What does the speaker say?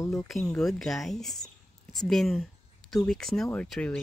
Looking good, guys. It's been 2 weeks now or 3 weeks.